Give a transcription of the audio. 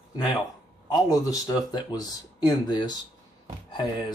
Now, all of the stuff that was in this has